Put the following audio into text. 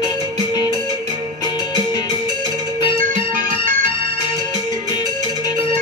(no speech)